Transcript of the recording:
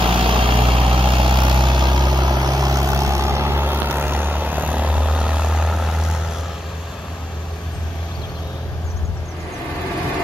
(no speech)